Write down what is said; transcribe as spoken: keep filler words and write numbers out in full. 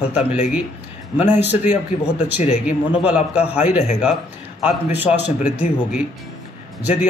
सफलता मिलेगी। मन स्थिति आपकी बहुत अच्छी रहेगी, मनोबल आपका हाई रहेगा, आत्मविश्वास में वृद्धि होगी। यदि।